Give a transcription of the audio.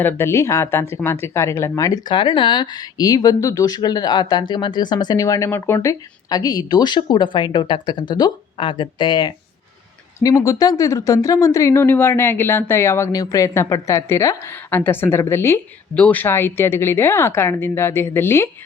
ಸಂದರ್ಭದಲ್ಲಿ ಆ ತಾಂತ್ರಿಕ ಮಾಂತ್ರಿಕ ಕಾರ್ಯಗಳನ್ನು ಮಾಡಿದ ಕಾರಣ ಈ ಒಂದು ದೋಷಗಳನ್ನ, ಆ ತಾಂತ್ರಿಕ ಮಾಂತ್ರಿಕ ಸಮಸ್ಯೆ ನಿವಾರಣೆ ಮಾಡ್ಕೊಂಡ್ರಿ, ಹಾಗೆ ಈ ದೋಷ ಕೂಡ ಫೈಂಡ್ ಔಟ್ ಆಗ್ತಕ್ಕಂಥದ್ದು ಆಗುತ್ತೆ. ನಿಮಗೆ ಗೊತ್ತಾಗದಿದ್ರು ತಂತ್ರ ಮಂತ್ರ ಇನ್ನೂ ನಿವಾರಣೆ ಆಗಿಲ್ಲ ಅಂತ ಯಾವಾಗ ನೀವು ಪ್ರಯತ್ನ ಪಡ್ತಾ ಇರ್ತೀರಾ, ಅಂಥ ಸಂದರ್ಭದಲ್ಲಿ ದೋಷ ಇತ್ಯಾದಿಗಳಿದೆ, ಆ ಕಾರಣದಿಂದ ದೇಹದಲ್ಲಿ.